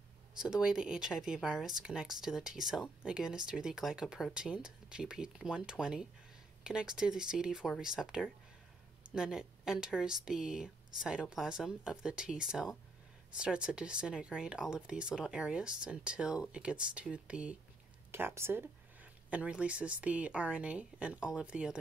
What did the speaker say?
So the way the HIV virus connects to the T cell, again, is through the glycoprotein GP120, connects to the CD4 receptor, then it enters the cytoplasm of the T cell, starts to disintegrate all of these little areas until it gets to the capsid and releases the RNA and all of the other